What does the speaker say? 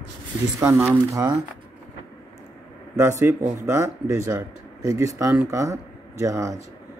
जिसका नाम था the ship of the desert, रेगिस्तान का जहाज।